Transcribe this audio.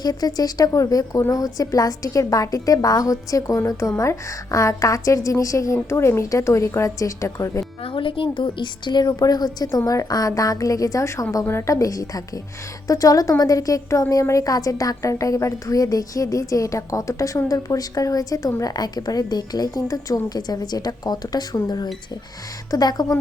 ক্ষেত্রে চেষ্টা করবে কোনো হচ্ছে প্লাস্টিকের বাটিতে বা হচ্ছে কোনো তোমার কাচের জিনিসে কিন্তু রেমেডিটা তৈরি করার চেষ্টা করবে, না হলে কিন্তু স্টিলের উপরে হচ্ছে তোমার দাগ লেগে যাওয়ার সম্ভাবনাটা বেশি থাকে। তো চলো তোমাদেরকে একটু আমি আমার এই কাচের ঢাকনাটা এবার ধুয়ে দেখিয়ে দিই যে এটা কতটা সুন্দর পরিষ্কার হয়েছে। তোমরা একেবারে দেখলেই কিন্তু চমকে যাবে যে এটা কতটা সুন্দর হয়েছে। তো দেখো।